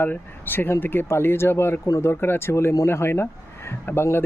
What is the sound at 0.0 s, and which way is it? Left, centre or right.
Speech, left.